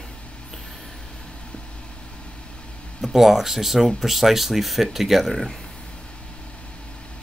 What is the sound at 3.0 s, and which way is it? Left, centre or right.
Speech, centre.